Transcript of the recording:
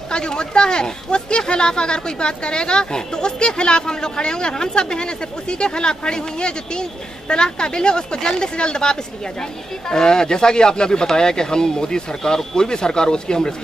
का जो मुद्दा है उसके खिलाफ अगर कोई बात करेगा तो उसके खिलाफ हम लोग खड़े होंगे। हम सब बहनें सिर्फ उसी के खिलाफ खड़ी हुई हैं। जो 3 तलाक का बिल है उसको जल्द से जल्द वापस लिया जाए। जैसा कि आपने अभी बताया कि हम मोदी सरकार, कोई भी सरकार हो, उसकी हम।